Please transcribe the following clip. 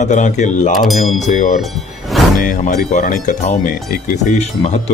तरह के लाभ हैं उनसे और उन्हें हमारी पौराणिक कथाओं में एक विशेष महत्व।